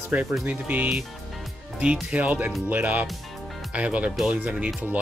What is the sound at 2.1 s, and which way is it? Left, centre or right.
Speech, right.